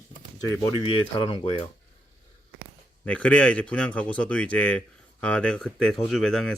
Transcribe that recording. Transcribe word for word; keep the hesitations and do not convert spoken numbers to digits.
저희 머리 위에 달아놓은 거예요. 네, 그래야 이제 분양 가고서도 이제 아, 내가 그때 더주 매장에서.